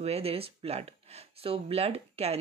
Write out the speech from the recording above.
Where there is blood. So blood carries.